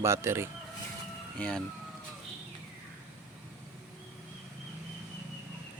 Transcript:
Battery. Ayan.